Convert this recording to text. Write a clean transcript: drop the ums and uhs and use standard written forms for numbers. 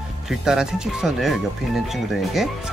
길다란 생식선을 옆에 있는 친구들에게.